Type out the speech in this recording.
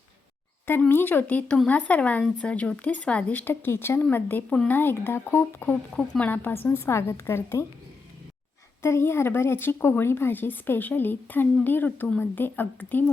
तर मी ज्योती तुम्हा सर्वांचं ज्योती स्वादिष्ट किचनमध्ये पुन्हा एकदा खूप खूप खूप मनापासून स्वागत करते. तर ही हरभऱ्याची कोहळी भाजी स्पेशली थंडी ऋतूमध्ये अगदी.